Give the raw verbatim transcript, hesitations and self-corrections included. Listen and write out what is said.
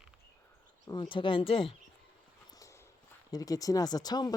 어, 제가 이제 이렇게 지나서 처음부터.